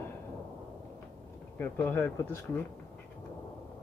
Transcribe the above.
I'm going to go ahead and put the screw.